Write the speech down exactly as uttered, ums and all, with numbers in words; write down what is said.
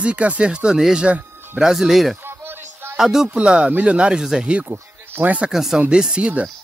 Música sertaneja brasileira. A dupla Milionário José Rico, com essa canção Descida,